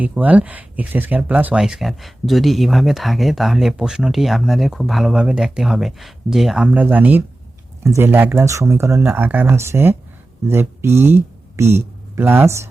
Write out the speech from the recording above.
Equal x square plus y square. যদি এভাবে থাকে তাহলে প্রশ্নটি আপনাদের খুব ভালোভাবে দেখতে হবে যে আমরা জানি যে ল্যাগ্রাঞ্জ সমীকরণের আকার হচ্ছে যে P P plus.